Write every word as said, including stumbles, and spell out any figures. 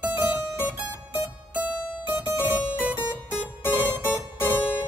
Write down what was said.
(no speech)